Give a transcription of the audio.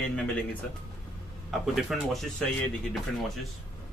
Range में मिलेंगे sir. आपको डिफरेंट वॉशेस चाहिए, देखिए डिफरेंट वॉशेस।